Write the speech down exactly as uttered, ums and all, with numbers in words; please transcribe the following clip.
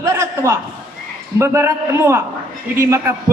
Baratwa. Babarat mo. Hindi maka.